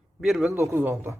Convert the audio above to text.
1 bölü 9 oldu.